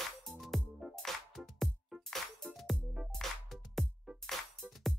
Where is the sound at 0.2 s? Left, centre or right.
Centre.